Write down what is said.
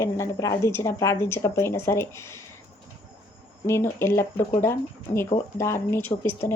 నన్ను ప్రార్థించినా ప్రార్థించకపోయినా సరే నేను ఎల్లప్పుడూ కూడా నీకు దారిని చూపిస్తూనే.